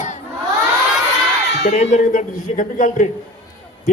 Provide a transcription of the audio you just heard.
ఇక్కడ ఏం జరిగిందంటే కెమికల్ ట్రీ.